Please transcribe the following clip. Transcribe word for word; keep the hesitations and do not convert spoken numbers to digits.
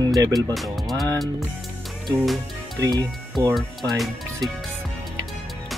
Level ba to? one, two, three, four, five, six.